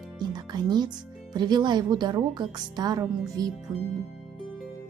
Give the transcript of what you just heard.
И, наконец, привела его дорога к старому Випунину.